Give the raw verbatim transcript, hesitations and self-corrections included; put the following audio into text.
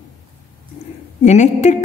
En este